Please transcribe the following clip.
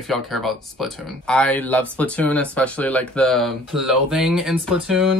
If y'all care about Splatoon. I love Splatoon, especially like the clothing in Splatoon.